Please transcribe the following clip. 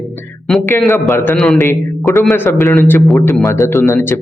ముఖ్యంగా భర్త నుండి, కుటుంబ సభ్యుల నుంచి పూర్తి మద్దతు ఉందని.